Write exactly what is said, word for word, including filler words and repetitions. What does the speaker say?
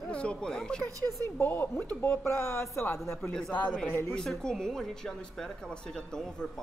no seu oponente. É uma cartinha assim boa, muito boa pra selado, né? Pro limitado, pra Exatamente. Por release. Ser comum, a gente já não espera que ela seja tão overpowered.